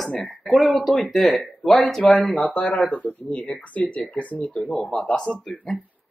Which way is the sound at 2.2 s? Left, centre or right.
Left.